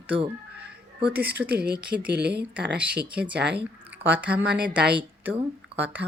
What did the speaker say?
প্রতিশ্রুতি রেখে দিলে তারা শিখে যায়, কথা মানে দায়িত্ব, কথা।